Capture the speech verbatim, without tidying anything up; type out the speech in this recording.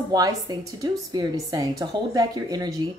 Wise thing to do, Spirit is saying, to hold back your energy.